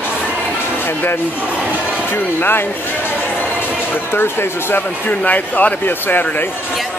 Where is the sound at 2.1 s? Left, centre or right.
Left.